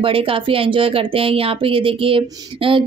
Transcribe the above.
बड़े काफ़ी एंजॉय करते हैं। यहाँ पे ये देखिए।